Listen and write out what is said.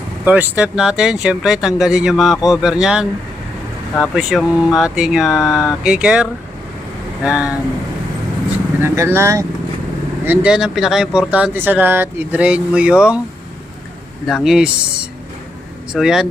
First step natin, syempre tanggalin yung mga cover niyan. Tapos yung ating kicker. Yan. Tinanggal na. And then ang pinaka-importante sa lahat, i-drain mo yung langis. So yan.